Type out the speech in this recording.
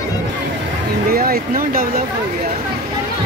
India इतना develop हो गया।